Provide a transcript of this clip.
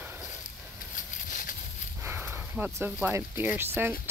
Lots of live deer scent.